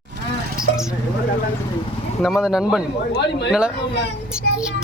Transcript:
நமது நண்பன்.